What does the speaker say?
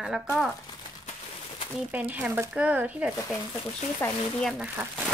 แล้วก็ มีเป็นแฮมเบอร์เกอร์ที่เหลือจะเป็นสกุชชี่ไซส์ medium นะคะ